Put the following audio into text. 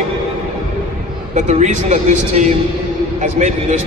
That the reason that this team has made it this